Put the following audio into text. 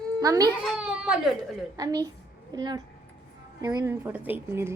Mummy, mummy, ಇಲ್ಲಿ ನೋಡು. Naveen photo ತೆಗಿತೀನಿ ರೀ.